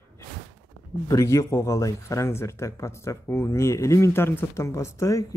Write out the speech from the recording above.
Бірге қолға алайық. Қараңыздар, так, подставка. Ол не, элементарный заттан бастайық.